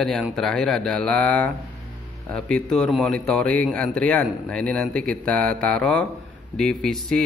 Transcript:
Yang terakhir adalah fitur monitoring antrian. Nah, ini nanti kita taruh di PC.